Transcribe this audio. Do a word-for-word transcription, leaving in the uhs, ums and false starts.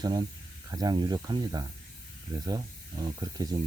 저는 가장 유력합니다. 그래서 어 그렇게 지금.